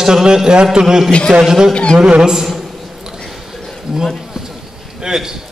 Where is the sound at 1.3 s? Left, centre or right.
Right.